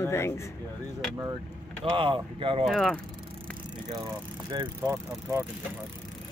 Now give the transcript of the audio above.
Things. Yeah, these are American. Oh, he got off. Oh. He got off. Dave's talking. I'm talking too much.